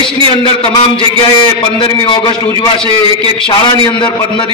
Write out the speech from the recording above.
દેશની અંદર તમામ જગ્યાએ 15મી ઓગસ્ટ ઉજવાશે. એક એક શાળાની અંદર 15.